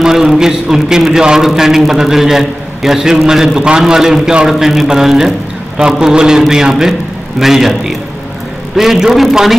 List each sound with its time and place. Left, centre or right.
0.0 s a man's voice: centre